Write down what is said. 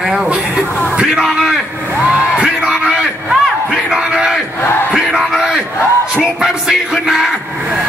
แล้ว พี่น้องเอ้ย พี่น้องเอ้ย พี่น้องเอ้ย พี่น้องเอ้ย ชูเป๊ปซี่ขึ้นมา